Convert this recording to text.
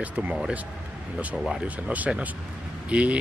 Tumores en los ovarios, en los senos, y